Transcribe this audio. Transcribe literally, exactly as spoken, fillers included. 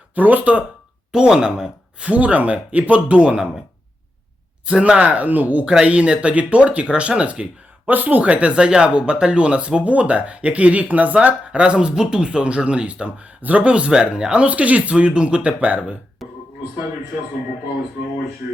Просто тонами, фурами і поддонами. Ціна, ну, України тоді тортик Рошеновський. Послухайте заяву батальйона «Свобода», який рік назад разом з Бутусовим журналістом зробив звернення. А ну скажіть свою думку тепер ви. Останнім часом попались на очі.